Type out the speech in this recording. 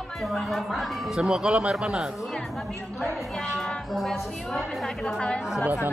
Semua kolam air panas. Iya, tapi untuk yang Bellevue bisa kita saranin sebelah sana.